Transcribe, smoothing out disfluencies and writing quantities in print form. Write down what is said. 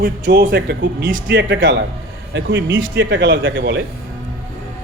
খুবই জোস একটা, খুব মিষ্টি একটা কালার, খুবই মিষ্টি একটা কালার যাকে বলে।